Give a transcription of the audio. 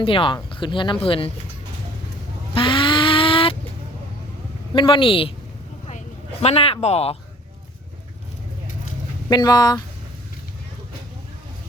พี่น้องขึ้นเฮือนน้ำเพิ่น ปาด แม่นบ่นี่ มะนะบ่ แม่นบ่?